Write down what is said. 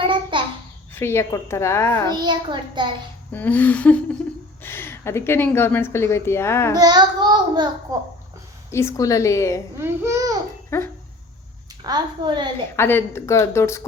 ಕೊಡುತ್ತೆ. ಫ್ರೀಯಾಗಿ ಕೊಡ್ತಾರಾ? ಫ್ರೀಯಾಗಿ ಕೊಡ್ತಾರೆ. ಅದಕ್ಕೆ ನಿಂಗೆ ಗೌರ್ಮೆಂಟ್ ಸ್ಕೂಲಿಗೆ ಹೋಯ್ತೀಯಾ? ಬೇಗ ಹೋಗ್ಬೇಕು. ಈ ಸ್ಕೂಲಲ್ಲಿ? ಹ್ಮ್. ಹಾಂ. ಆ ಸ್ಕೂಲಲ್ಲಿ. ಅದೇ ದೊಡ್ಡ.